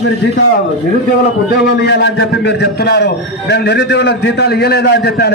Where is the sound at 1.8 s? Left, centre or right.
Left.